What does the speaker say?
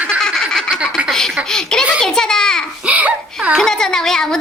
그래서 괜찮아. 그나저나 왜 아무도